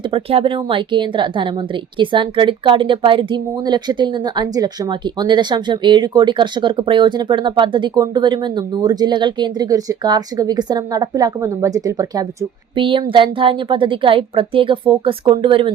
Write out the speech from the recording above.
പ്രഖ്യാപനവുമായി കേന്ദ്ര ധനമന്ത്രി. കിസാൻ ക്രെഡിറ്റ് കാർഡിന്റെ പരിധി 3 ലക്ഷത്തിൽ നിന്ന് 5 ലക്ഷമാക്കി. 1.7 കോടി കർഷകർക്ക് പ്രയോജനപ്പെടുന്ന പദ്ധതി കൊണ്ടുവരുമെന്നും 100 ജില്ലകൾ കേന്ദ്രീകരിച്ച് കാർഷിക വികസനം നടപ്പിലാക്കുമെന്നും ബജറ്റിൽ പ്രഖ്യാപിച്ചു. PM ധൻധാന്യ പദ്ധതിക്കായി പ്രത്യേക ഫോക്കസ് കൊണ്ടുവരുമെന്നും.